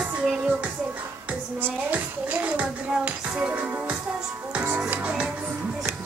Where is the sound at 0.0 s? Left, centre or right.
Centre.